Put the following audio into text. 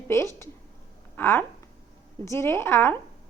Paste আর জিরে আর।